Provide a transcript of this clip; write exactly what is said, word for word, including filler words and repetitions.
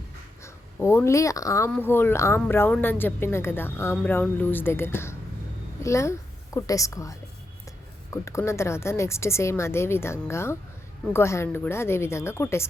Only arm hole, arm round అని చెప్పిన కదా, arm round loose దగ్గర ఇలా కుట్టేసుకోవాలి. కుట్టుకున్న తర్వాత నెక్స్ట్ సేమ్ అదే విధంగా ఇంకో హ్యాండ్ కూడా అదే విధంగా కుట్టేసుకోవాలి.